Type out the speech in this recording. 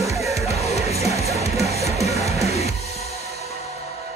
It always gets the best of me.